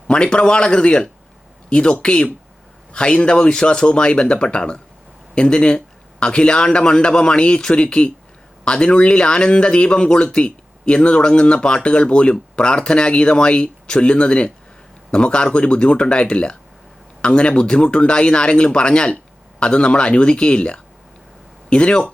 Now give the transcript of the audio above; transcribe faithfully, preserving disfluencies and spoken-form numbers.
മണിപ്രവാള കൃതികൾ, ഇതൊക്കെയും ഹൈന്ദവ വിശ്വാസവുമായി ബന്ധപ്പെട്ടാണ്. എന്തിന്, അഖിലാണ്ട മണ്ഡപം അണിയിച്ചൊരുക്കി അതിനുള്ളിൽ ആനന്ദദീപം കൊളുത്തി എന്ന് തുടങ്ങുന്ന പാട്ടുകൾ പോലും പ്രാർത്ഥനാഗീതമായി ചൊല്ലുന്നതിന് നമുക്കാർക്കൊരു ബുദ്ധിമുട്ടുണ്ടായിട്ടില്ല. അങ്ങനെ ബുദ്ധിമുട്ടുണ്ടായി എന്നാരെങ്കിലും പറഞ്ഞാൽ അത് നമ്മൾ അനുവദിക്കുകയില്ല. ഇതിനെയൊക്കെ.